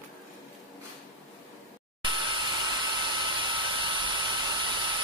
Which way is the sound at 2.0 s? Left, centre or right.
Centre.